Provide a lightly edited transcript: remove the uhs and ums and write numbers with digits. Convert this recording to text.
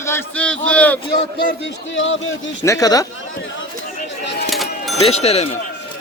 Fiyatlar düştü abi, düştü. Ne kadar? 5 TL mi?